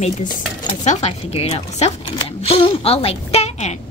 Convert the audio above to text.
Made this myself, I figured it out myself, and then boom, all like that, and